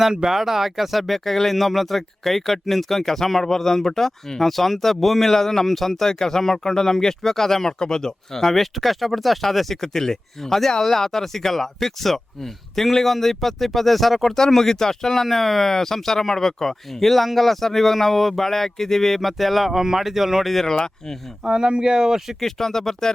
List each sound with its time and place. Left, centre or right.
0.0 s speech: centre
0.3 s speech: centre
19.8 s speech: centre
20.5 s speech: centre
20.7 s speech: centre
21.4 s speech: centre
22.4 s speech: centre